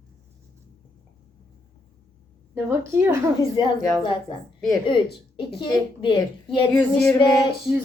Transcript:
Ne bakıyor? Biz yazdık Yazdık zaten. 1, 3, 2, 2, 1. 1. 75.